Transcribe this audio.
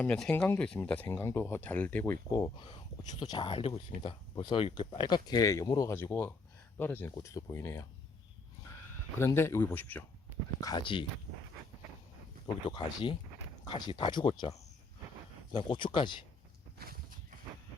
하면 생강도 있습니다. 생강도 잘 되고 있고 고추도 잘 되고 있습니다. 벌써 이렇게 빨갛게 여물어 가지고 떨어지는 고추도 보이네요. 그런데 여기 보십시오. 가지, 여기도 가지, 가지 다 죽었죠. 그다음 고추까지.